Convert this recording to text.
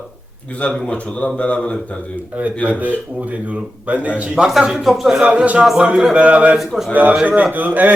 Güzel bir maç olur ama berabere biter diyorum. Evet, ben de umut ediyorum. Ben de 2-2 Baksana bütün topçular saldırıyor, daha 2 gollü bir santrafor koşmaya başladı. beraberlik bekliyordum. Evet.